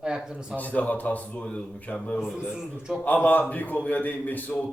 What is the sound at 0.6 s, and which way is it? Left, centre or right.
Speech, left.